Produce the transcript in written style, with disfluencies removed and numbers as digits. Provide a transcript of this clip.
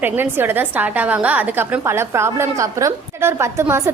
ப்ரெக்னன்சியோட தான் ஸ்டார்ட் ஆவாங்க. அதுக்கப்புறம் பல ப்ராப்ளம்க்கு அப்புறம் கிட்டத்தட்ட ஒரு 10 மாதம்.